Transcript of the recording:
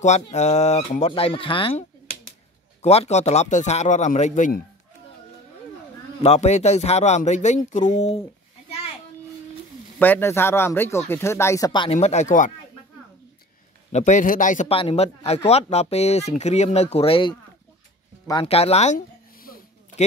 គាត់កំបុតដៃម្ខាងគាត់ក៏ត្រឡប់ទៅសហរដ្ឋអាមេរិកវិញ។ ដល់ពេលទៅសហរដ្ឋអាមេរិកវិញ គ្រូពេទ្យនៅសហរដ្ឋអាមេរិកក៏គេធ្វើដៃសបនិមិត្តឲ្យគាត់។ ដល់ពេលធ្វើដៃសបនិមិត្តឲ្យគាត់ ដល់ពេលសង្គ្រាមនៅកូរ៉េបានកើតឡើង។